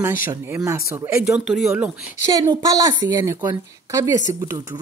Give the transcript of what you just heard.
Mansion, ẹ máa sọ̀rọ̀. Ẹ jọ̀ọ́, nítorí Ọlọ́run, ṣé inú palace yẹn nìkan ni kábíyèsí gbọ́dọ̀ dúró?